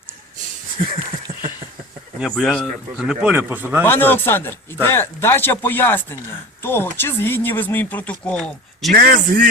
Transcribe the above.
Ні, бо я не поняв, просто знаєш. Пане Олександр, йде дача пояснення того, чи згідні ви з моїм протоколом, чи Не згідні.